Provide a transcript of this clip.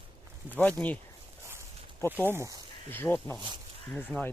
2 дні по тому жодного не знайдено.